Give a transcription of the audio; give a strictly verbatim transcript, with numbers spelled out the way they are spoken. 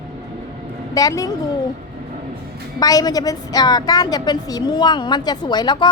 Dazzling Blue ใบมันจะเป็นอ่าก้านจะเป็นสีม่วง มันจะสวยแล้วก็